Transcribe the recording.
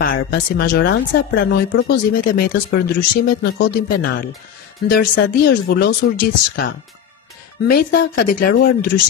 Parë, pasi mazhoranca pranoi propozimet e Metës për ndryshimet në Kodin Penal, ndërsa dje është vulosur gjithçka. Meta ka deklaruar ndryshimet.